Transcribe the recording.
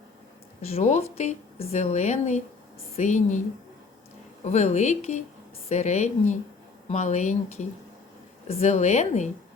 Жовтий, зелений, синій, великий, середній, маленький, зелений.